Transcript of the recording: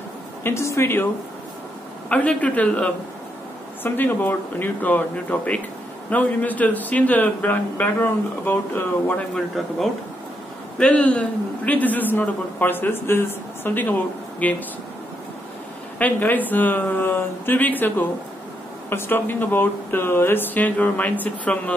In this video, I would like to tell something about a new topic. Now you must have seen the background about what I'm going to talk about. Well, today this is not about horses, this is something about games. And guys, 3 weeks ago, I was talking about let's change our mindset from